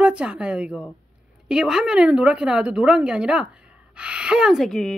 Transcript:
노랗지 않아요, 이거. 이게 화면에는 노랗게 나와도 노란 게 아니라 하얀색이.